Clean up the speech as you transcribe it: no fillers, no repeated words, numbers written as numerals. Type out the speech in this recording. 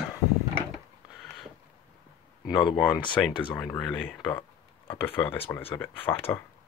Another one, same design really, but I prefer this one, it's a bit fatter.